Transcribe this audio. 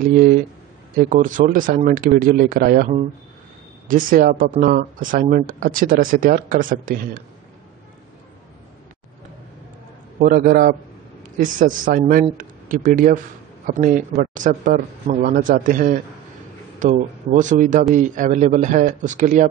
लिए एक और सोल्ड असाइनमेंट की वीडियो लेकर आया हूं, जिससे आप अपना असाइनमेंट अच्छी तरह से तैयार कर सकते हैं। और अगर आप इस असाइनमेंट की पीडीएफ अपने व्हाट्सएप पर मंगवाना चाहते हैं तो वो सुविधा भी अवेलेबल है। उसके लिए आप।